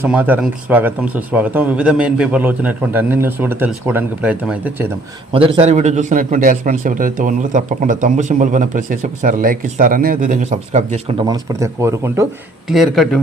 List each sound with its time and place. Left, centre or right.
0.0 s speech: centre
5.3 s a man's voice: centre